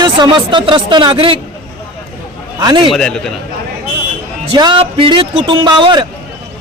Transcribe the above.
समस्त त्रस्त नागरिक आणि ज्या पीडित कुटुंबावर.